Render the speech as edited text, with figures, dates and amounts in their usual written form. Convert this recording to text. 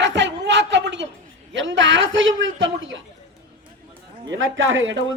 அரசை உருவாக்க முடியும், எந்த அரசையும் வீழ்த்த முடியும். எனக்காக இட.